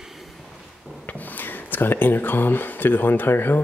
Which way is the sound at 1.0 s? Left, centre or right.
Left.